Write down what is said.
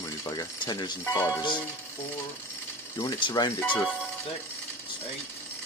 On, you bugger. Tenors and fivers. 2, 4. You want it to round it to a 6, 8.